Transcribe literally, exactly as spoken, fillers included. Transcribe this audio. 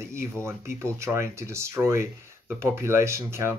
The evil and people trying to destroy the population count.